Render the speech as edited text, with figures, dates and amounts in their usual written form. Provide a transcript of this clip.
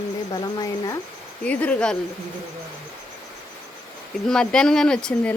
బలమైన ఈదురుగాలు. ఇది మధ్యాహ్నంగానే వచ్చింది.